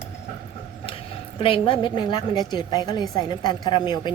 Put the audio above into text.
เกรงว่าเม็ดแมงลักมันจะจืดไปก็เลยใส่น้ำตาลคาราเมลไป